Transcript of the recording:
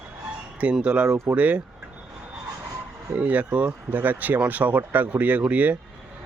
তিনতলার উপরে। এই দেখো, দেখাচ্ছি আমার শহরটা ঘুরিয়ে ঘুরিয়ে।